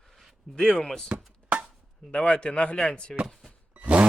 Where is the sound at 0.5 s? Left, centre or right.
Left.